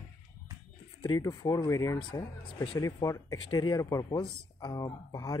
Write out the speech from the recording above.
3 to 4 variants है, specially for exterior purpose, बाहर।